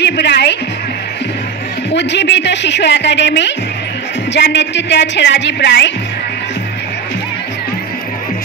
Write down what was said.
রায়, উজ্জীবিত শিশু একাডেমি, যার নেতৃত্বে আছে রাজীব রায়।